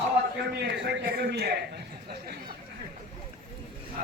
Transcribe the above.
आवाज कमी आहे, संख्या कमी आहे.